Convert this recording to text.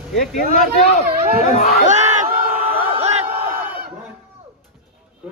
एक तीन मार दो।